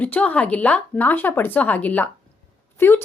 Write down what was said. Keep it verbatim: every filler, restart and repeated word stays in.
ಕಿರುಚೋ ಹಾಗಿಲ್ಲ, ನಾಶಪಡಿಸೋ ಹಾಗಿಲ್ಲ. ಫ್ಯೂಚರ್.